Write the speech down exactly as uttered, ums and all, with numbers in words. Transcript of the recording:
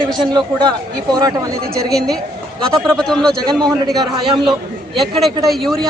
డివిజన్లో కూడా ఈ పోరాటం అనేది జరిగింది. గత ప్రభుత్వంలో జగన్మోహన్ రెడ్డి గారి హయాంలో ఎక్కడెక్కడ యూరియా.